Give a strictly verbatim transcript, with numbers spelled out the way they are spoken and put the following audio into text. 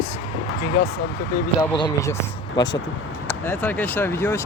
Çünkü asla bu köpeği bir daha bulamayacağız. Başlattım. Evet arkadaşlar, video hoş.